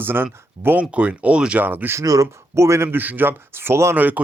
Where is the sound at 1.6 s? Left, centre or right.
Right.